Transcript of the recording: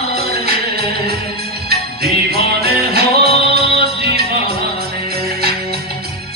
दीवाने हो दीवाने।